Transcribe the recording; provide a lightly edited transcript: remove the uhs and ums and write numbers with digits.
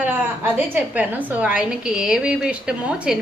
అదే చెప్పాను. సో ఆయనకి ఏవేవి ఇష్టమో.